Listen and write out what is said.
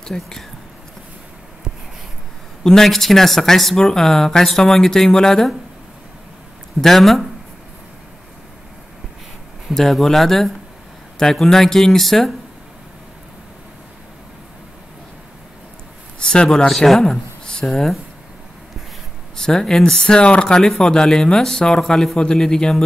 Tak. Undan kichkinasi qaysi tomonga teng bo'ladi? D mi? D bo'ladi. Tak, undan keyingisi S bo'lar ekan, mana. S. S. Endi S orqali ifodalaymiz. S orqali ifodalaydigan.